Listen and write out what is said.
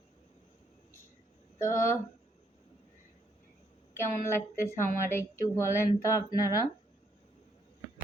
তো কেমন লাগতেছে আমার একটু বলেন তো আপনারা।